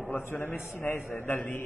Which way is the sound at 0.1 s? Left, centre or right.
Left.